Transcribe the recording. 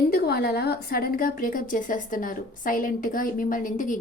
ఎందుకు వాళ్ళు అలా సడన్గా బ్రేకప్ చేసేస్తున్నారు, సైలెంట్గా మిమ్మల్ని ఎందుకు?